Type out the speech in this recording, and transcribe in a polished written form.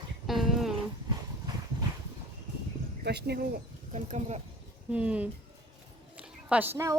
ಫಸ್ಟ್ನೇ ಹೂವು ಕನಕಾಂಬ್ರ. ಫಸ್ಟ್ನೇ.